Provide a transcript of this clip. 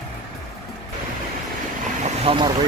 أقهى.